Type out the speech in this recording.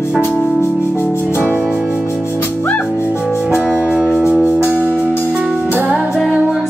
Love that once.